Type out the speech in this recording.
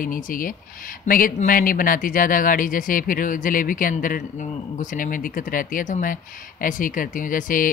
नहीं चाहिए। मैं नहीं बनाती ज़्यादा गाढ़ी, जैसे फिर जलेबी के अंदर घुसने में दिक्कत रहती है, तो मैं ऐसे ही करती हूँ। जैसे।